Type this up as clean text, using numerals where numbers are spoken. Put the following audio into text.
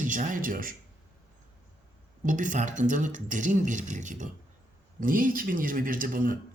Rica ediyor. Bu bir farkındalık, derin bir bilgi bu. Niye 2021'de bunu